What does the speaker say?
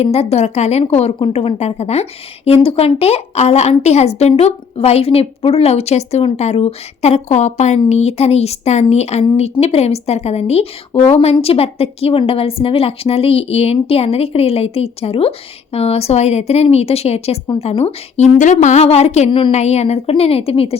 కింద దొరకాలి అని కోరుకుంటూ ఉంటారు కదా. ఎందుకంటే అలాంటి హస్బెండ్ వైఫ్ని ఎప్పుడు లవ్ చేస్తూ ఉంటారు. తన కోపాన్ని, తన ఇష్టాన్ని అన్నిటిని ప్రేమిస్తారు కదండి. ఓ మంచి భర్తకి ఉండవలసినవి లక్షణాలు ఏంటి అన్నది ఇక్కడ వీళ్ళైతే ఇచ్చారు. సో ఇదైతే నేను మీతో షేర్ చేసుకుంటాను. ఇందులో మా వారికి ఎన్ని ఉన్నాయి అన్నది కూడా నేనైతే మీతో.